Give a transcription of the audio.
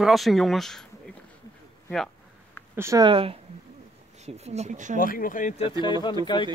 Verrassing, jongens. Ja. Dus nog iets. Mag ik nog één tip geven aan de kijkers?